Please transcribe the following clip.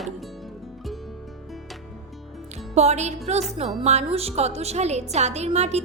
পরের প্রশ্ন, মানুষ কত সালে চাঁদের মাটিতে